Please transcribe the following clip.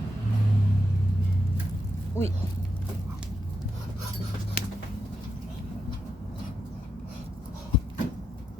อุ้ย